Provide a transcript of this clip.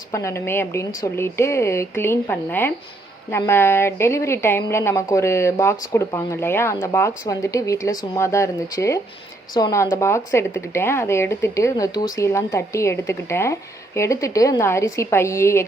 பண்ணணுமே அப்படின்னு சொல்லிட்டு க்ளீன் பண்ணேன். நம்ம டெலிவரி டைமில் நமக்கு ஒரு பாக்ஸ் கொடுப்பாங்க இல்லையா, அந்த பாக்ஸ் வந்துட்டு வீட்டில் சும்மா தான் இருந்துச்சு. ஸோ நான் அந்த பாக்ஸ் எடுத்துக்கிட்டேன். அதை எடுத்துகிட்டு அந்த தூசியெல்லாம் தட்டி எடுத்துக்கிட்டேன். எடுத்துகிட்டு அந்த அரிசி பை.